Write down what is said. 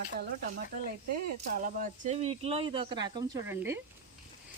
టమాటాలు అయితే చాలా బాగా వచ్చాయి. వీటిలో ఇది ఒక రకం చూడండి.